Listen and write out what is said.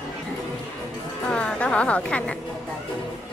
啊，都好好看呐。